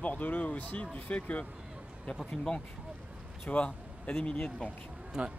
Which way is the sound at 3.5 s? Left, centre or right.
Left.